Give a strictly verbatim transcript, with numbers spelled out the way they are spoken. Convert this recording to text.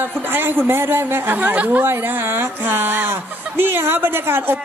คุณให้ให้คุณแม่ด้วยแม่อ่านถ่ายด้วยนะคะค่ะนี่ฮะบรรยากาศอบ